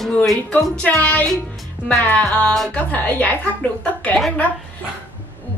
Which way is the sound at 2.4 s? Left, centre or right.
Centre.